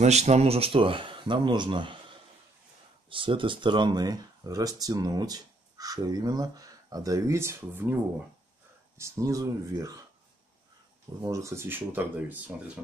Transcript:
Значит, нам нужно что? Нам нужно с этой стороны растянуть шею именно, а давить в него снизу вверх. Вот можно, кстати, еще вот так давить. Смотри, смотри.